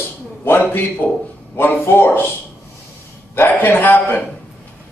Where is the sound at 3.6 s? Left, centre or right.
Left.